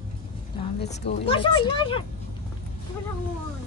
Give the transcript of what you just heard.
Now, let's go. What's on?